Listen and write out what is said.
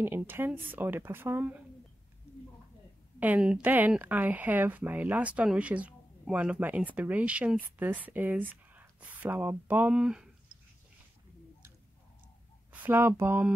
Intense Eau de Parfum. And then I have my last one, which is one of my inspirations. This is Flowerbomb. Flowerbomb.